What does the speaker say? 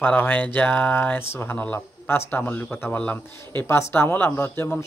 হয়ে যায়। সুবহানাল্লাহ। পাঁচটা আমলের কথা বললাম। এই পাঁচটা আমল আমরা যেমন